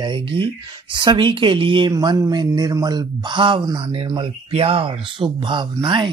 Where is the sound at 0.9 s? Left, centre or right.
Right.